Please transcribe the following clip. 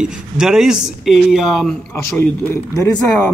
There is a, I'll show you, there is a